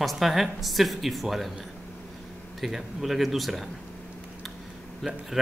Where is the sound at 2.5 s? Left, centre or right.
Centre.